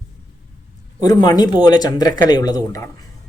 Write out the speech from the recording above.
ഒരു മണി പോലെ ചന്ദ്രക്കലയുള്ളത് കൊണ്ടാണ്.